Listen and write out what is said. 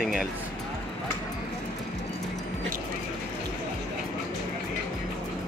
Else.